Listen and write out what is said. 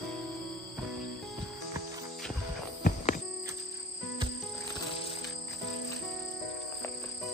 (no speech)